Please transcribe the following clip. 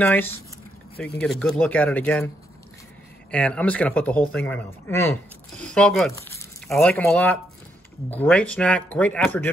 Nice. So you can get a good look at it again. And I'm just going to put the whole thing in my mouth. So good. I like them a lot. Great snack, great after dinner.